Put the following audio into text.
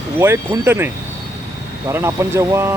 वय खुंटणे, कारण आपण जेव्हा